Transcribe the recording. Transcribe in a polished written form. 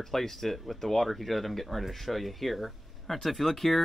Replaced it with the water heater that I'm getting ready to show you here. Alright, so if you look here,